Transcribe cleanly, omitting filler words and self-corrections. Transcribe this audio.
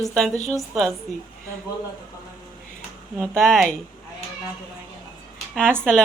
আমি তো সুস্থ আছি। তাই। আসসালাম।